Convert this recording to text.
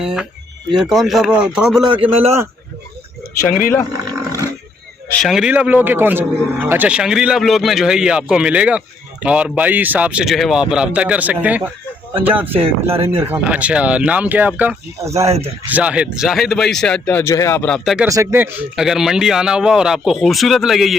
ये कौन सा था ब्लॉक मेला? शंग्रीला, शंग्रीला ब्लॉक है कौन सा? अच्छा, शंग्रीला ब्लॉक में जो है ये आपको मिलेगा और भाई साहब से जो है वो आप राब्ता कर सकते हैं। पंजाब से, रहीम यार खान। अच्छा, नाम क्या है आपका? जाहिद। जाहिद। जाहिद भाई से जो है आप राब्ता कर सकते हैं अगर मंडी आना हुआ और आपको खूबसूरत लगे ये।